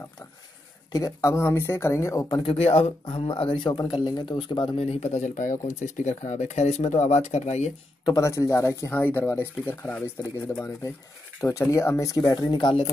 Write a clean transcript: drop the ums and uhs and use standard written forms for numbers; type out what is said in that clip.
था, ठीक है। अब हम इसे करेंगे ओपन, क्योंकि अब हम अगर इसे ओपन कर लेंगे तो उसके बाद हमें नहीं पता चल पाएगा कौन सा स्पीकर ख़राब है। खैर इसमें तो आवाज़ कर रहा है तो पता चल जा रहा है कि हाँ इधर वाला स्पीकर ख़राब है इस तरीके से दबाने पे। तो चलिए अब मैं इसकी बैटरी निकाल लेता हूँ।